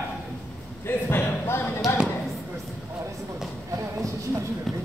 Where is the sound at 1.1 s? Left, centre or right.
Left.